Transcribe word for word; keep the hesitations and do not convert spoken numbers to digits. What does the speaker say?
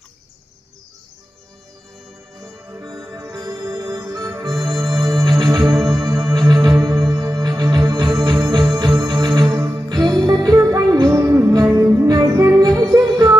Trên đất nước anh hùng ngày ngày thêm những chiến công.